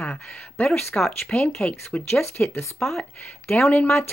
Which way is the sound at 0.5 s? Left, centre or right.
Left.